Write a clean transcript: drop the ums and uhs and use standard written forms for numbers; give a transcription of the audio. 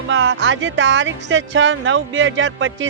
આજે તારીખ છે 6/9/2025.